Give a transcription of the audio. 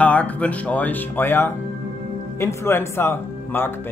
Tag wünscht euch euer Influencer Marc.